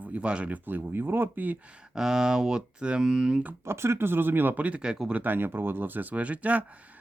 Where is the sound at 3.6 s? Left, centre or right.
Right.